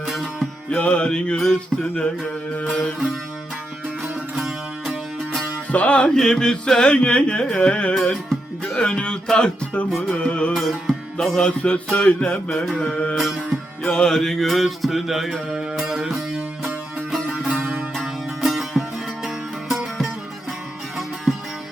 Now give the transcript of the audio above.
yarın üstüne. Sahibi sen gönül tahtımın, daha söz söylemem yarın üstüne.